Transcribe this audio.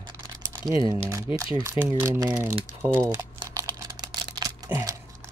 Get in there. Get your finger in there and pull.